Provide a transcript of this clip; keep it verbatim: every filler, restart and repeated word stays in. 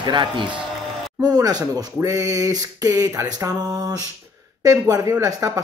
Gratis. Muy buenas, amigos culés, ¿qué tal estamos? Pep Guardiola está pasando.